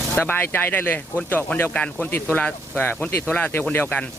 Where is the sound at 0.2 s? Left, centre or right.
Left.